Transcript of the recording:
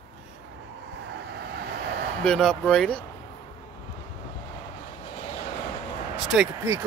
Been upgraded. Let's take a peek